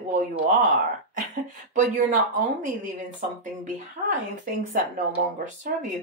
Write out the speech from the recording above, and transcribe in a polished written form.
Well, you are. But you're not only leaving something behind, things that no longer serve you.